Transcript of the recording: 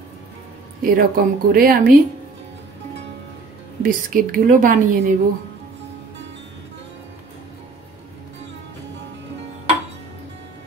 এরকম করে আমি বিস্কিটগুলো বানিয়ে নেব।